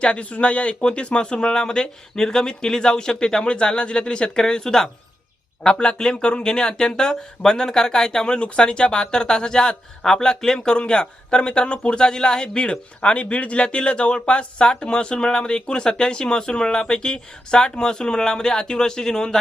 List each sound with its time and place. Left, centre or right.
0.0 s speech: left